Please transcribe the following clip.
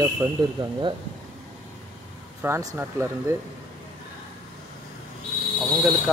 Friend இருக்காங்க France நாட்டிலேருந்து. அவங்களுக்காக.